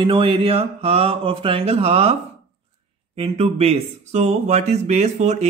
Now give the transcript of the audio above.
We know area half of triangle, half into base. So what is base for